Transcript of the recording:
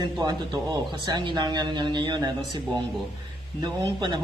Po ang totoo kasi ang inangal ngayon na si Bong Go noong panahon.